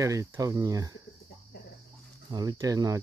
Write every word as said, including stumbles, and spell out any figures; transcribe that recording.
Li thâu nhà ở lúc trên nó.